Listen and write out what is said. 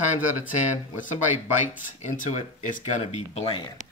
Times out of 10, when somebody bites into it, it's gonna be bland.